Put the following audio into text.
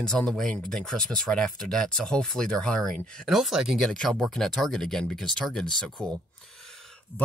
On the way, and then Christmas right after that. So hopefully they're hiring. And hopefully I can get a job working at Target again, because Target is so cool.